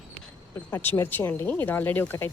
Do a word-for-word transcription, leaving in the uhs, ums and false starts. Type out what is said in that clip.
ఇప్పుడు పచ్చిమిర్చి అండి, ఇది ఆల్రెడీ ఒకటైతే.